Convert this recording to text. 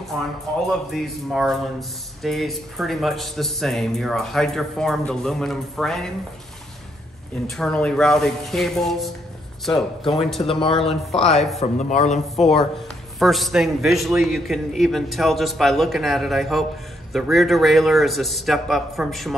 On all of these Marlins stays pretty much the same. You're a hydroformed aluminum frame, internally routed cables. So going to the Marlin 5 from the Marlin 4, first thing visually you can even tell just by looking at it, I hope, the rear derailleur is a step up from Shimano.